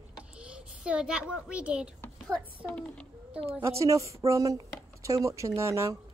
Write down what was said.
So that's what we did. Put some those in. That's enough, Roman. Too much in there now.